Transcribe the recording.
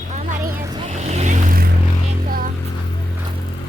અમારે અહીંયા છે એક.